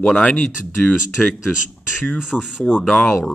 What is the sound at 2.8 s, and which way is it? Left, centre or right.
Speech, centre.